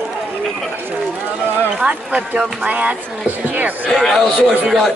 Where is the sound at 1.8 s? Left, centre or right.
Right.